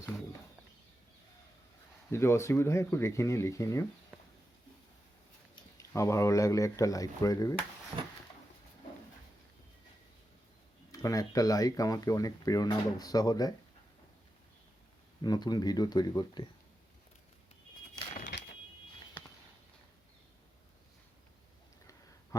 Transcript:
প্রশ্নগুলো। যদি অসুবিধা হয় একটু দেখে নিয়ে লিখে নিও, আর ভালো লাগলে একটা লাইক করে দেবে, কারণ একটা লাইক আমাকে অনেক প্রেরণা বা উৎসাহ দেয় নতুন ভিডিও তৈরি করতে।